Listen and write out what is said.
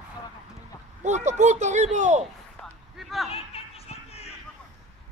Punta, punta, Ribo!